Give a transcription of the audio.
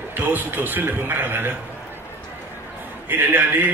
توصلنا في المرحلة ده. هنا.